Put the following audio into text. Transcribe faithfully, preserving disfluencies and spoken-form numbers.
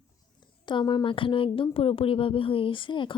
তো আমার মাখানো একদম পুরোপুরিভাবে হয়ে গেছে। এখন।